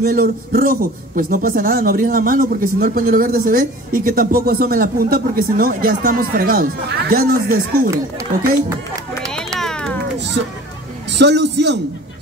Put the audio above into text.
Pañuelo rojo. Pues no pasa nada, no abrís la mano porque si no el pañuelo verde se ve, y que tampoco asome la punta porque si no ya estamos fregados. Ya nos descubren, ¿ok? Solución.